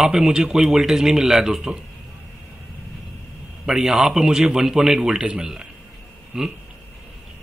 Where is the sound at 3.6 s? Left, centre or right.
Centre.